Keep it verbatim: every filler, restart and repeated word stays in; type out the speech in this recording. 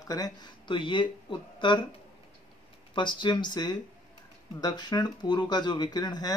करें तो ये उत्तर पश्चिम से दक्षिण पूर्व का जो विकिरण है।